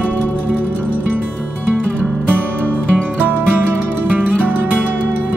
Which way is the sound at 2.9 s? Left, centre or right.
Right.